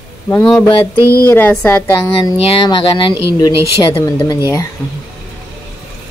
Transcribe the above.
Mengobati rasa kangennya makanan Indonesia teman-teman ya.